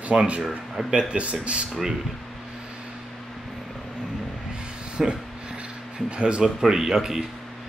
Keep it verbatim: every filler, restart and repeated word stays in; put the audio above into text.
Plunger. I bet this thing's screwed. It does look pretty yucky.